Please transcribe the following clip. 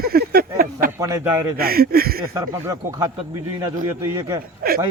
એ સરપંચ જાય રે જાય. એ સરપંચ કોક હાથ પગ બીજું એના જોડે તો એ કે ભાઈ.